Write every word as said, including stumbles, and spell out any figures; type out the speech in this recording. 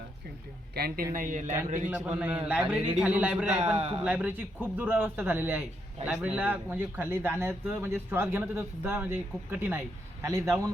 Canteen नाही आहे. कॅन्टीनला पण नाही. लायब्ररी खाली लायब्ररी आहे, पण खूप लायब्ररीची खूप दुरावस्था झालेली आहे. लायब्ररीला म्हणजे खाली जाण्याचं, म्हणजे श्वास घेणं तिथं सुद्धा म्हणजे खूप कठीण आहे खाली जाऊन.